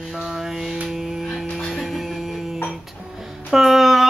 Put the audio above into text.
Night.